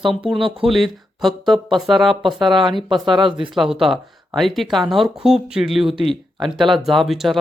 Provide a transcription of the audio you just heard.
संपूर्ण खोलीत फक्त पसारा पसारा आणि पसाराच दिसला होता आणि ती कान्हावर खूप चिडली होती आणि त्याला जाब विचारला.